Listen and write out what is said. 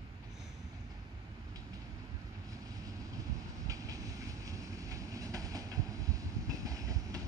(no speech)